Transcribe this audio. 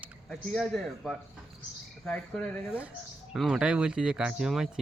ঠিক আছে, সাইড করে রেখে দে। আমি ওটাই বলছি যে কাকিমা।